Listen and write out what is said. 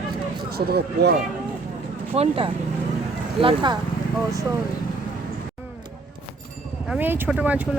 100 টাকা পোয়া। কোনটা? লাঠা? ও শোল। আমি এই ছোটো মাছগুলো।